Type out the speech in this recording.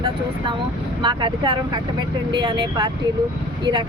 చూస్తాము, మాకు అధికారం కట్టబెట్టండి అనే పార్టీలు, ఈ రకంగా.